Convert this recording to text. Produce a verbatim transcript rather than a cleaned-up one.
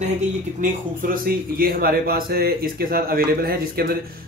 हैं कि ये कितनी खूबसूरत सी ये हमारे पास है, इसके साथ अवेलेबल है, जिसके अंदर।